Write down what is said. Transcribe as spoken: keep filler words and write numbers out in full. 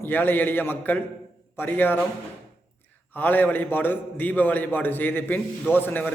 ஏழை எளிய மக்கள் பரிகாரம் ஆலய வழிபாடு, தீப வழிபாடு செய்த பின் தோஷ நிவர்த்தி.